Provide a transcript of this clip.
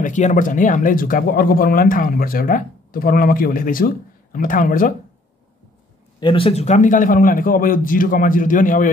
हामीलाई के गर्नुपर्छ भने हामीलाई झुकावको अर्को फर्मुला पनि थाहा हुनुपर्छ एउटा। त्यो फर्मुलामा के हो लेख्दैछु, हामीलाई थाहा हुनुपर्छ। हेर्नुहोस् है, झुकाव निकाल्ने फर्मुला भनेको अब यो 0, 0 दियो नि, अब।